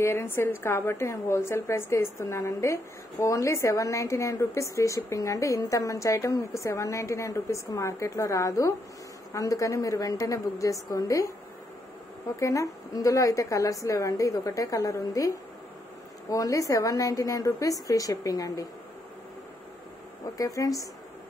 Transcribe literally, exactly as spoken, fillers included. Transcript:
Clearance sale కాబట్టి నేను wholesale ప్రైస్కే ఇస్తున్నానండి. Only seven ninety nine rupees free shipping అండి. ఇంత మంచి ఐటమ్ మీకు seven ninety nine రూపీస్కి మార్కెట్లో రాదు, అందుకని మీరు వెంటనే బుక్ చేసుకోండి, ఓకేనా? ఇందులో అయితే కలర్స్ లేవండి, ఇది ఒకటే కలర్ ఉంది. Only seven ninety nine rupees free shipping అండి. Okay friends.